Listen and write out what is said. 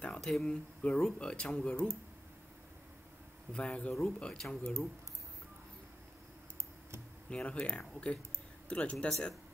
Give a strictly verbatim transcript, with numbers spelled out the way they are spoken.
Tạo thêm group ở trong group và group ở trong group. Nghe nó hơi ảo, ok. Tức là chúng ta sẽ.